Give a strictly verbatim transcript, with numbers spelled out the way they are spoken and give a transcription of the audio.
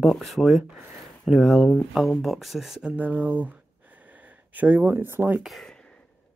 Box for you. Anyway, I'll, I'll unbox this and then I'll show you what it's like.